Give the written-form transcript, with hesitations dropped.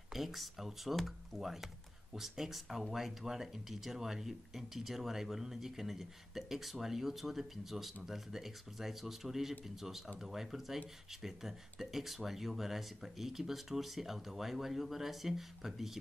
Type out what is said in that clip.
X او څوک؟ Y. اوس X او Y دواړه integer value، integer variable ونه دي که نه دي؟ د X value څو ده؟ 50. نو دلته د X پر ځای څو store یږي؟ 50. او د Y پر ځای 60. د X value به راسي په A کې به store سي او د Y value به راسي په B کې.